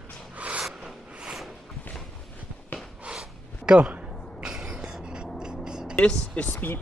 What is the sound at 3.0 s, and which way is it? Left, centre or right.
Gasp, centre.